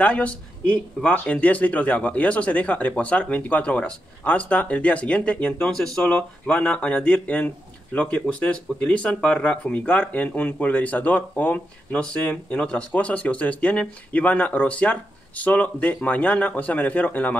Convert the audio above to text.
Tallos y va en 10 litros de agua, y eso se deja reposar 24 horas hasta el día siguiente, y entonces solo van a añadir en lo que ustedes utilizan para fumigar en un pulverizador o no sé, en otras cosas que ustedes tienen, y van a rociar solo de mañana, o sea, me refiero en la